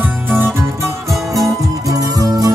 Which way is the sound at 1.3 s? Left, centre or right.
Right.